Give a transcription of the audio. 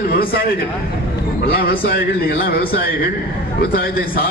விவசாயிகள் எல்லாம் விவசாயிகள், நீங்க எல்லாம் விவசாயிகள், விவசாயத்தை.